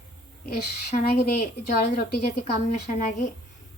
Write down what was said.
ಎಷ್ಟು ಚೆನ್ನಾಗಿದೆ ಜೋಳದ ರೊಟ್ಟಿ ಜೊತೆ ಕಾಂಬಿನೇಷನ್ ಆಗಿ.